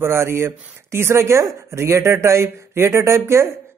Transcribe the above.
पर आ रही है। तीसरा क्या है? Reactor type. Reactor type क्या है?